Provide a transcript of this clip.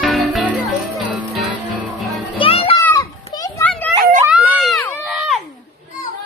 Caleb! He's under.